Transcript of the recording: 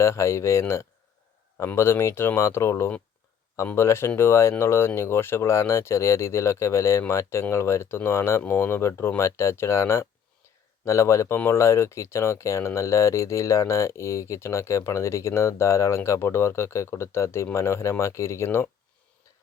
ഹൈവേന്ന് 50 metre മാത്രമേ ഉള്ളൂ. 50 ലക്ഷം രൂപ എന്നുള്ളത് നെഗോഷ്യബിളാണ്. ചെറിയ രീതിയിലൊക്കെ വിലയിൽ മാറ്റങ്ങൾ വരുത്തുന്നതാണ്. 3 ബെഡ്റൂം അറ്റാച്ച്ഡ് ആണ്. നല്ല വലുപ്പമുള്ള ഒരു കിച്ചണൊക്കെയാണ്. നല്ല രീതിയിലാണ് ഈ കിച്ചണൊക്കെ പണിതിരിക്കുന്നത്. ധാരാളം കബോർഡ് വർക്കൊക്കെ കൊടുത്ത് അതിമനോഹരമാക്കിയിരിക്കുന്നു.